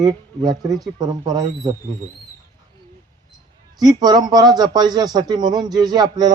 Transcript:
एक यात्रेची परंपरा एक जपली गेली. ती परंपरा जपायच्यासाठी म्हणून जे जे आपल्याला.